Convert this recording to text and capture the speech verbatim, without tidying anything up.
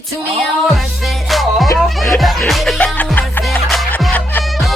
To me, I'm worth it. Baby, I'm worth it.